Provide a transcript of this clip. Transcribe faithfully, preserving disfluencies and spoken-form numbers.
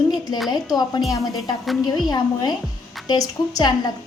घेतलेला आहे, तो आपण यामध्ये टाकून घेऊ. यामुळे टेस्ट खूप छान लागते.